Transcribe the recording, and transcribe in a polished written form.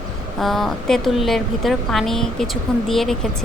তেঁতুলের ভিতরে পানি কিছুক্ষণ দিয়ে রেখেছি।